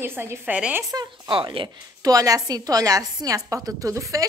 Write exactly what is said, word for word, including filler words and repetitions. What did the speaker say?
Isso é a diferença? Olha, tu olha assim, tu olha assim, as portas tudo fechadas.